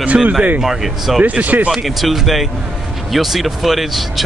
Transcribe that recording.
Tuesday. Market. So it's a fucking Tuesday. You'll see the footage.